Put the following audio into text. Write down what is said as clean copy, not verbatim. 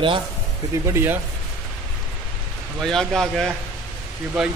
कितनी बढ़िया भाई, आगे आ गया ये भाई।